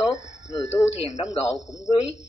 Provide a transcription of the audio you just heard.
Tốt, người tu thiền đông độ cũng quý.